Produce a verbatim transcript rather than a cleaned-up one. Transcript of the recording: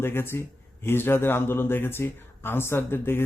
দেখেছি, হিজড়াদের আন্দোলন দেখেছি, আনসারদের দেখেছি।